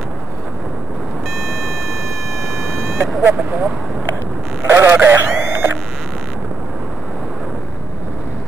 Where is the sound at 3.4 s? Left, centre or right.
Centre.